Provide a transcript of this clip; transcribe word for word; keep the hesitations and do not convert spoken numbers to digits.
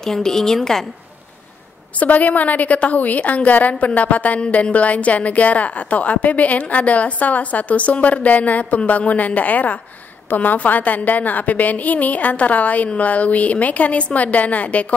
Yang diinginkan. Sebagaimana diketahui, anggaran pendapatan dan belanja negara atau A P B N adalah salah satu sumber dana pembangunan daerah. Pemanfaatan dana A P B N ini antara lain melalui mekanisme dana.